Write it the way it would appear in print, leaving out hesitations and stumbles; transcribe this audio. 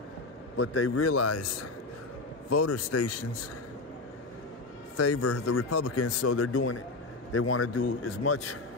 But they realized voter stations favor the Republicans, so they're doing it. They want to do as much.